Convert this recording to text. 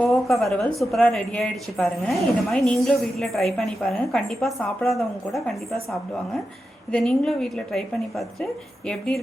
கோவக்காய் வறுவல் சூப்பராக ரெடி ஆகிடுச்சு பாருங்கள். இந்த மாதிரி நீங்களும் வீட்டில் ட்ரை பண்ணி பாருங்கள். கண்டிப்பாக சாப்பிடாதவங்க கூட கண்டிப்பாக சாப்பிடுவாங்க. இதை நீங்களும் வீட்டில் ட்ரை பண்ணி பார்த்துட்டு எப்படி